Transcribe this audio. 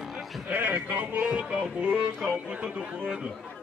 É, calmou, calmou, calmou todo mundo.